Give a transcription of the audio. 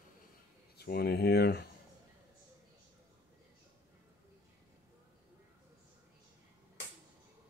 20 here.